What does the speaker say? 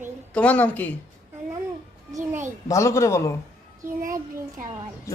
তোমার নাম কি? আমার নাম জিনাই। ভালো করে বলো। জিনাই বিন সাওয়াল।